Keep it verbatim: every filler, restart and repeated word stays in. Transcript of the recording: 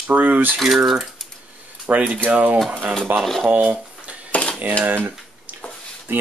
Sprues here ready to go on the bottom hull, and the